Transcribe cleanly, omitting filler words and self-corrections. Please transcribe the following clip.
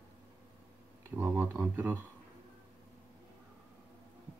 Киловатт амперах.